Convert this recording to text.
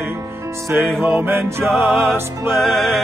Stay home and just play.